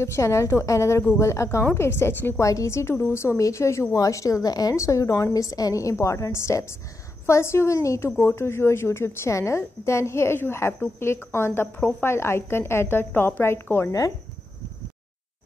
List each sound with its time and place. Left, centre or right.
0.0 s a woman's voice: left
4.7 s a woman's voice: left